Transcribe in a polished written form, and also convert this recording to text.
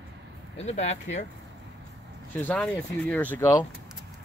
In the back here, Shazani a few years ago.